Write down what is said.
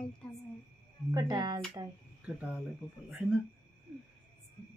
कटाळा आलता. कटाळा आलाय पप्पाला, है ना?